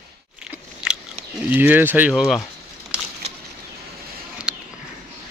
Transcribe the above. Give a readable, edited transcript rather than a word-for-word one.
ये सही होगा।